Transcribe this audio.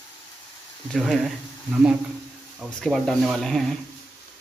जो है नमक, और उसके बाद डालने वाले हैं।